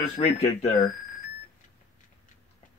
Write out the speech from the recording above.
Sweep kick there.